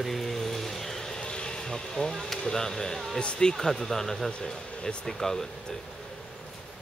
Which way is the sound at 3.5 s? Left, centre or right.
Centre.